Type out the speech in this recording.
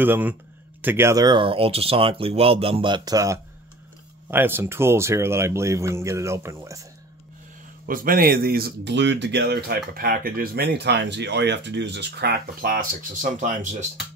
Them together or ultrasonically weld them, but I have some tools here that I believe we can get it open with. With many of these glued together type of packages, many times all you have to do is just crack the plastic. So sometimes just